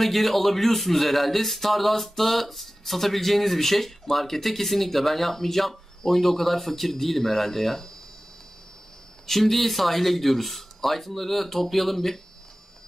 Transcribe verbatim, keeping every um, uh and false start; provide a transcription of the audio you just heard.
Geri alabiliyorsunuz herhalde. Stardust'ta satabileceğiniz bir şey. Markete kesinlikle ben yapmayacağım. Oyunda o kadar fakir değilim herhalde ya. Şimdi sahile gidiyoruz. Itemları toplayalım bir.